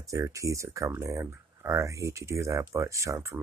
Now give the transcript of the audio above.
Their teeth are coming in. I hate to do that, but it's time for me.